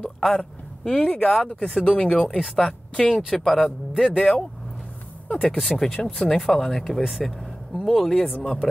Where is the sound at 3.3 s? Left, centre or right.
Centre.